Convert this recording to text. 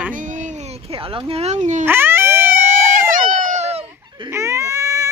นี่แขวเรางามไง